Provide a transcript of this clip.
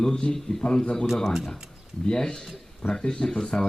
Ludzi i paląc zabudowania. Wieś praktycznie przestała.